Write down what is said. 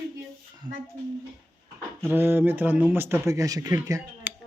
तर मित्रांनो, मस्तपैकी अशा खिडक्या.